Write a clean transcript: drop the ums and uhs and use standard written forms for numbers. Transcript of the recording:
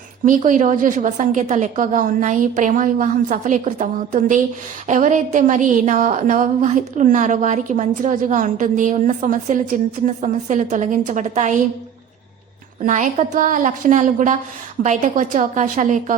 మీకు ఈరోజు శుభ సంకేతాలు ఎక్కువగా ఉన్నాయి. ప్రేమ వివాహం సఫలీకృతం అవుతుంది. ఎవరైతే మరి నవవివాహితులు ఉన్నారో వారికి మంచి రోజుగా ఉంటుంది. ఉన్న సమస్యలు, చిన్న చిన్న సమస్యలు తొలగించబడతాయి. నాయకత్వ లక్షణాలు కూడా బయటకు వచ్చే అవకాశాలు ఎక్కువ.